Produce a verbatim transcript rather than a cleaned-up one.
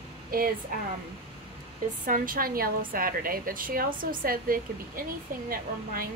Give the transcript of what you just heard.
Is, um, is Sunshine Yellow Saturday, but she also said that it could be anything that reminds